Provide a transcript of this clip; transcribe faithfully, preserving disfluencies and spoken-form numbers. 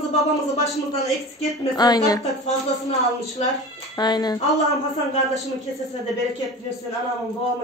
Babamızı başımızdan eksik etmesin. Aynen. Kat kat fazlasını almışlar. Aynen. Allah'ım Hasan kardeşimin kesesine de bereket versin. Anamın babamın.